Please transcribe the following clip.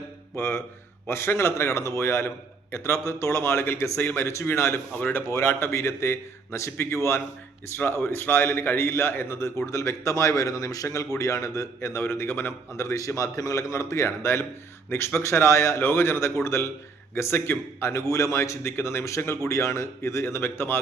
വർഷങ്ങൾ എത്ര കടന്നുപോയാലും, എത്രത്തോളം ആളുകൾ ഗസയിൽ മരിച്ചു വീണാലും അവരുടെ പോരാട്ട വീര്യത്തെ നശിപ്പിക്കുവാൻ ഇസ്രായേലിന് കഴിയില്ല എന്നത് കൂടുതൽ വ്യക്തമായി വരുന്ന നിമിഷങ്ങൾ കൂടിയാണിത് എന്ന ഒരു നിഗമനം അന്തർദേശീയ മാധ്യമങ്ങളൊക്കെ നടത്തുകയാണ്. എന്തായാലും നിഷ്പക്ഷരായ ലോക ജനത കൂടുതൽ ഗസയ്ക്കും അനുകൂലമായി ചിന്തിക്കുന്ന നിമിഷങ്ങൾ കൂടിയാണ് ഇത് എന്ന് വ്യക്തമാകുന്ന.